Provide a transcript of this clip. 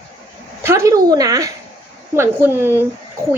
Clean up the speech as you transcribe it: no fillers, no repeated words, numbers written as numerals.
เท่าที่ดูนะ เหมือนคุณคุย